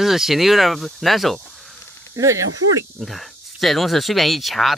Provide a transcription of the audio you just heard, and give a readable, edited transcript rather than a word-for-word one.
是心里有点难受。论人糊的。你看这种事随便一掐。